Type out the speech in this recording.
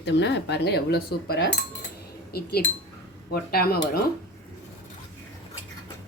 எடுத்தோம்னா பாருங்கள் எவ்வளோ சூப்பராக இட்லி ஒட்டாமல் வரும்.